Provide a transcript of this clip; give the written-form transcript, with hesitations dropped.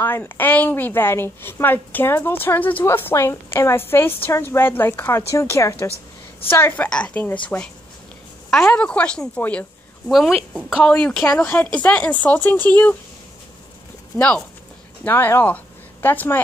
I'm angry, Vanny. My candle turns into a flame, and my face turns red like cartoon characters. Sorry for acting this way. I have a question for you. When we call you Candlehead, is that insulting to you? No, not at all. That's my